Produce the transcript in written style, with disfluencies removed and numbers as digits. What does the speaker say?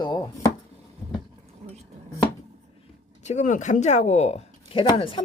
또 지금은 감자하고 계란을.